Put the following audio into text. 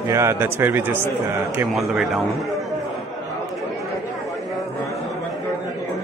Yeah, that's where we just came all the way down.